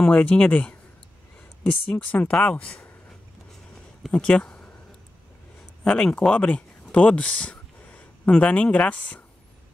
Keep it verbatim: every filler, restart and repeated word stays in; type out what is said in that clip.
Moedinha de, de cinco centavos. Aqui, ó. Ela encobre todos. Não dá nem graça.